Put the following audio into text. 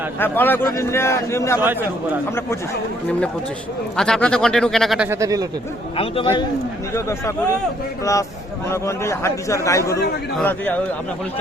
হ্যাঁ, পালা গরু নিম্নে নিম্নে আমরা 25। নিম্নে 25। আচ্ছা, আপনার তো কন্টিনিউ কেনাকাটার সাথে রিলেটেড। আমি তো ভাই নিজেও ব্যবসা করি, প্লাস মনে করেন যে হাট দিশার গাই গরু, প্লাস আপনার।